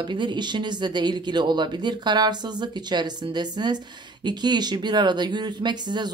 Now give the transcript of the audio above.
İşinizle de ilgili olabilir. Kararsızlık içerisindesiniz. İki işi bir arada yürütmek size